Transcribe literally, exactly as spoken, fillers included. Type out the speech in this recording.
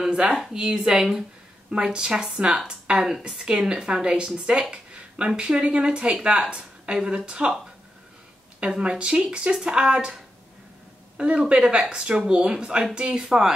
Bronzer using my Chesnut um, Skin Foundation Stick. I'm purely going to take that over the top of my cheeks just to add a little bit of extra warmth. I do find